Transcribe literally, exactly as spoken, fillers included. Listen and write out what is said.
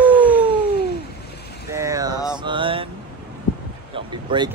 Damn, son. Don't be breaking.